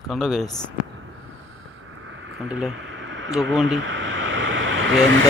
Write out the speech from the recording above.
കണ്ടോ ഗൈസ്, കണ്ടില്ലേ? ഇതൊക്കെ വണ്ടി എന്താ.